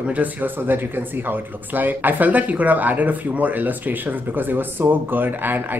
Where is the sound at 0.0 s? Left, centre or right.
Right.